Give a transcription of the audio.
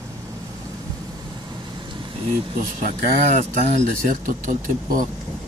Y pues acá está en el desierto todo el tiempo.